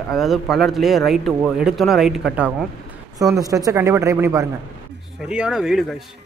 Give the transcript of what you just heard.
அதாவது பல்லடத்துலேயே ரைட்டு எடுத்தோன்னா right cut ஆகும். ஸோ அந்த ஸ்ட்ரெச்சை கண்டிப்பாக ட்ரை பண்ணி பாருங்கள். சரியான வெயில் கைஸ்.